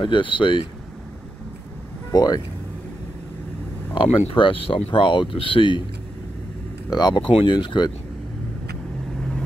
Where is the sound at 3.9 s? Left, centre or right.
Left.